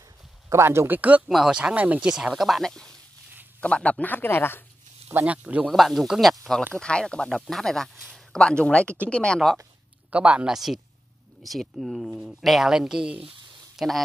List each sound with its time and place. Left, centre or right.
0.5 s speech: right
1.3 s speech: centre; by 4.6 s left
5.2 s speech: centre
5.7 s speech: centre
10.1 s speech: centre